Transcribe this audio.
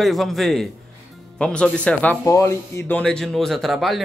Aí, vamos ver. Vamos observar Polly e Dona Edinosa trabalhando.